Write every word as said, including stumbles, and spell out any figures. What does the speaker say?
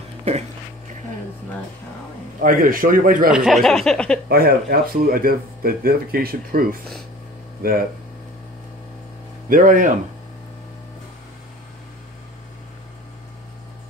That is not telling. I gotta show you my driver's license. I have absolute identif- identification proof that there I am.